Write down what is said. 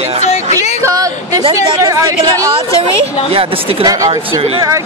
It's called That's the testicular artery? Yeah, testicular artery.